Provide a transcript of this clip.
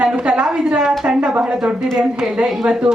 ನಾನು ಕಲಾವಿದರ ತಂಡ ಬಹಳ ದೊಡ್ಡದಿದೆ ಅಂತ ಹೇಳಿದೆ. ಇವತ್ತು.